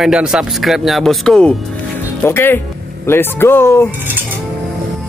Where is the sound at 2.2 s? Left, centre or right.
Left.